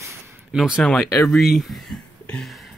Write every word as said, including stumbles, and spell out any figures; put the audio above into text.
You know what I'm saying? Like every.